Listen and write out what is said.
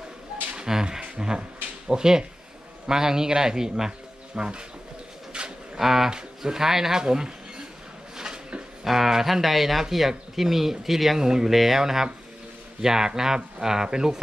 นะฮะโอเค มาทางนี้ก็ได้พี่มา สุดท้ายนะครับผม ท่านใดนะครับที่เลี้ยงหนูอยู่แล้วนะครับ อยากนะครับเป็นลูก